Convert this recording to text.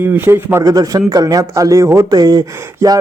विशेष मार्गदर्शन करण्यात आले होते. या.